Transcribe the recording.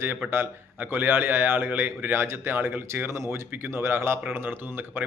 ചെയ്യപ്പെട്ടാൽ ആ കൊലയാളിയായ ആളുകളെ ഒരു രാജ്യത്തെ ആളുകൾ ചേർന്ന് മോചിപ്പിക്കുന്നു, അവർ ആഹ്ലാദപ്രകടനം നടത്തുന്നു എന്നൊക്കെ.